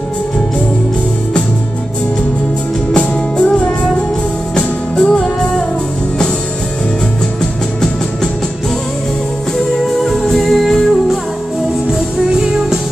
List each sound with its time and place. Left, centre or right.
2.9 s music: centre
9.8 s music: centre
11.9 s music: centre